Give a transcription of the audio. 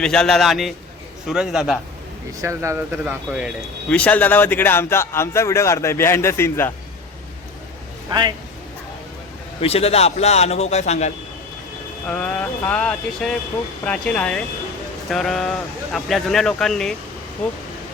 विशाल दादा आणि सूरज दादा. विशाल दादा तर दाखव येडे. विशाल दादा व तिकडे आमचा आमचा व्हिडिओ काढताय बिहाइंड the सीनचा. काय? विशाल दादा, आपला अनुभव काय सांगाल? हा अतिशय खूप प्राचीन आहे. तर आपल्या जुन्या लोकांनी खूप.